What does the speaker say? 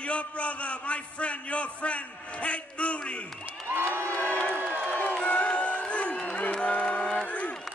Your brother, my friend, your friend, Ed Mooney.